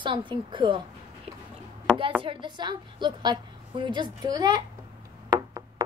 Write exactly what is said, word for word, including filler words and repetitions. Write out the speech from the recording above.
Something cool. You guys heard the sound? Look, like when we just do that.